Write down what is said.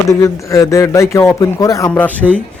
ডাইকা ওপেন করে আমরা সেই।